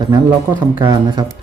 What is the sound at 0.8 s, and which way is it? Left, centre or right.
Speech, centre.